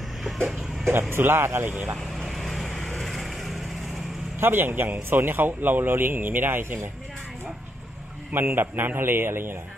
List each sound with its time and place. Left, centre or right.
0.5 s speech: centre
1.1 s a man's voice: right
1.6 s speech: right
2.0 s vehicle: centre
4.4 s a man's voice: right
8.3 s a man's voice: right